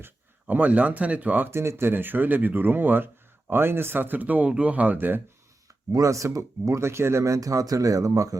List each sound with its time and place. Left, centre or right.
0.0 s speech: right
1.5 s speech: right
5.9 s speech: right